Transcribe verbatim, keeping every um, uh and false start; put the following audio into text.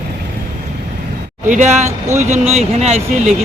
এটা ওই জন্য এখানে আইসি লিখিত।